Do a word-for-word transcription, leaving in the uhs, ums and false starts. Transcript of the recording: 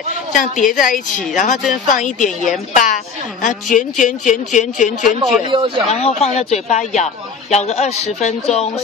这样叠在一起，然后这边放一点盐巴，然后卷卷卷卷卷卷卷，然后放在嘴巴咬，咬个二十分钟。